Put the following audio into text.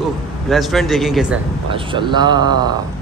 Restaurant देखें कैसा है, माशाल्लाह।